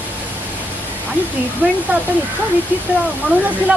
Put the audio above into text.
आणि ट्रीटमेंटचा तर इतकं विचित्र, म्हणूनच तिला.